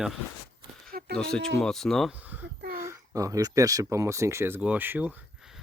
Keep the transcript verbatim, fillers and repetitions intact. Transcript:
Dosyć mocno. O, już pierwszy pomocnik się zgłosił.